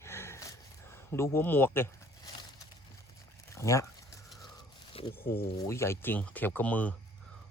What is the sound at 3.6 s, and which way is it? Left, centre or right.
Speech, centre.